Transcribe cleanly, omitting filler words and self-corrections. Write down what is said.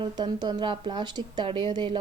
ತಂತು ಅಂದರೆ ಆ ಪ್ಲಾಸ್ಟಿಕ್ ತಡೆಯೋದೇ ಇಲ್ಲ.